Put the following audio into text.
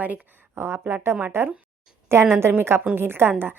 बारीक आपला टमाटर. त्यानंतर मी कापून घेईल कांदा.